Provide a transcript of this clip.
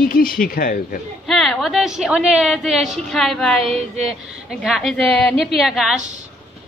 কি কি শিখায় ওখানে? হ্যাঁ, ওদের অনেক যে শিখায় বা এই যে নেপিয়া ঘাস।